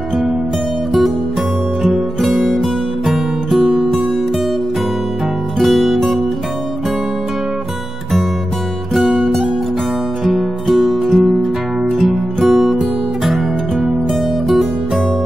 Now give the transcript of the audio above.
(no speech)